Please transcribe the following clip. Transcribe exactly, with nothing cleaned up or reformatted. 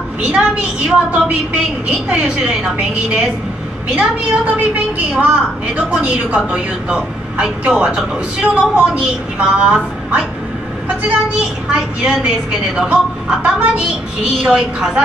南岩飛びペンギンという種類のペンギンです。南岩飛びペンギンはえどこにいるかというと、はい、今日はちょっと後ろの方にいます。はい、こちらに、はい、いるんですけれども、頭に黄色い飾